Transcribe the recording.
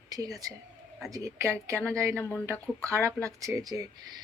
ঠিক আছে। আজকে কেন জানি না মনটা খুব খারাপ লাগছে যে।